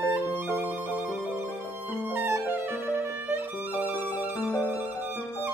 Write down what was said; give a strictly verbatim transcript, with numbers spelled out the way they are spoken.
(no speech)